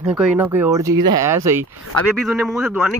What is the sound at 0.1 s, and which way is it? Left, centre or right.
Speech, centre.